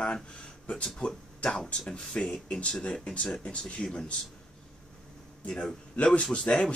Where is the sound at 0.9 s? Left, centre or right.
Centre.